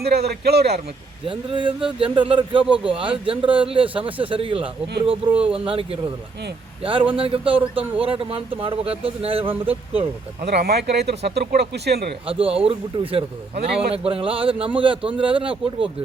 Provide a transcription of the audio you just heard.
ತೊಂದರೆ ಆದ್ರೆ ಕೇಳೋರು ಯಾರು ಮತ್ತೆ? ಜನರಿಂದ ಜನರೆಲ್ಲರೂ ಕೇಳ್ಬೇಕು. ಆದ್ರೆ ಜನರಲ್ಲಿ ಸಮಸ್ಯೆ ಸರಿಯಿಲ್ಲ, ಒಬ್ರಿಗೊಬ್ರು ಹೊಂದಾಣಿಕೆ ಇರೋದಿಲ್ಲ. ಯಾರು ಹೊಂದಾಣಿಕೆ ಇರ್ತೋ ಅವರು ತಮ್ಮ ಹೋರಾಟ ಮಾಡ್ಬೇಕಾಗ್ತದೆ, ನ್ಯಾಯ ಕೇಳ್ಬೇಕಾಗ್ತದೆ. ಅಂದ್ರೆ ಅಮಾಯಕ ರೈತರು ಸತ್ರು ಕೂಡ ಖುಷಿ ಏನ್ರಿ? ಅದು ಅವ್ರಿಗೆ ಬಿಟ್ಟು ವಿಷಯ ಇರ್ತದೆ, ನಾವು ಅನ್ನಕ್ಕೆ ಬರಂಗಿಲ್ಲ. ಆದ್ರೆ ನಮಗೆ ತೊಂದರೆ ಆದ್ರೆ ನಾವು ಕೋರ್ಟ್ಗೆ ಹೋಗ್ತೀವಿ.